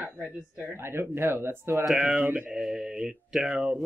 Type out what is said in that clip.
Register? I don't know. That's the one I'm Down confused. A, down.